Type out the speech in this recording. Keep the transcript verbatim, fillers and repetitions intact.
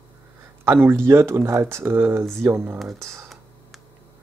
annulliert und halt äh, Sion halt.